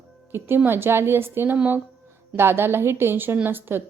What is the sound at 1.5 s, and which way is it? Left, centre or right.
Speech, right.